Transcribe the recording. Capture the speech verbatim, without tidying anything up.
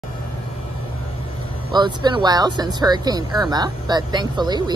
Well, it's been a while since Hurricane Irma, but thankfully we